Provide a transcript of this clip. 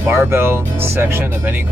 Barbell section of any